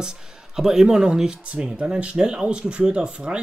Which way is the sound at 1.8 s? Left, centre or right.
Right.